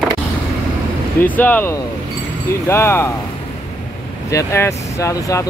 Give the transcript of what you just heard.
Diesel Indah ZS 11.